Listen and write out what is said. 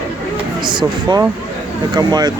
Софа, яка має